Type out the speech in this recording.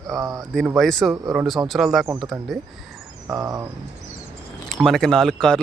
దీని వయసు 2 సంవత్సరాల దాకా ఉంటుందండి. మనకి 4 కార్లు.